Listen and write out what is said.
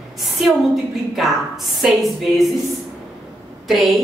Se eu multiplicar 6 vezes, 3